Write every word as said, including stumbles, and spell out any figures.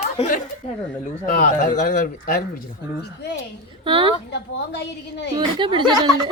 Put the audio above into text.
ആ, താഴെ, താഴെ, താഴെ, താഴെ പിടിച്ചോ. മുറുക്കെ പിടിച്ചിട്ടുണ്ട്.